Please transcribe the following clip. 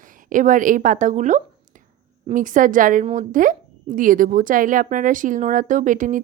এবার এই পাতাগুলো মিক্সার জারের মধ্যে দিয়ে দেবো। চাইলে আপনারা শিলনোড়াতেও বেটে নিতে।